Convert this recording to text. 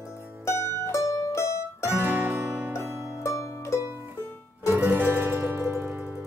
(no speech)